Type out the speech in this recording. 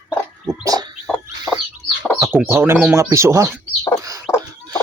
Oops. Akong kuhaon na imong mga piso ha.